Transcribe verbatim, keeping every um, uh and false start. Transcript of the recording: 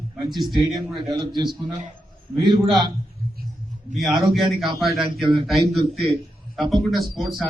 మంచి స్టేడియం కూడా డెవలప్ చేసుకున్నాం. మీరు కూడా మీ ఆరోగ్యాన్ని కాపాడడానికి ఏమైనా టైం దొరికితే తప్పకుండా స్పోర్ట్స్.